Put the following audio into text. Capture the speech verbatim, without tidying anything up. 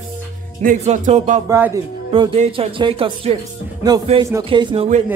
Niggas want to talk about riding, bro, they try to take off strips. No face, no case, no witness.